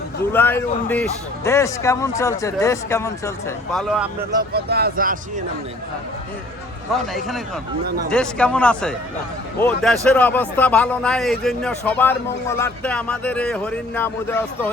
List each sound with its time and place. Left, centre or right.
0.3 s a man's voice: centre
4.4 s speech: right
6.9 s a man's voice: centre